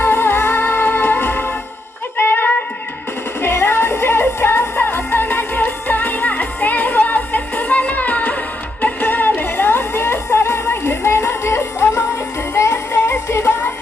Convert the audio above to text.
だからメロンジュース、ちょっと大人ジュース、恋は汗をかくもの。夏はメロンジュース、それは夢のジュース、思いすべて絞っ。